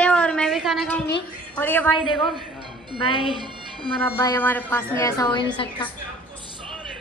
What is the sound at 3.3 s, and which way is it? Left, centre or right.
Speech, centre.